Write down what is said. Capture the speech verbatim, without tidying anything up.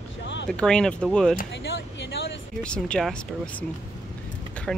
The grain of the wood. I know you notice. Here's some jasper with some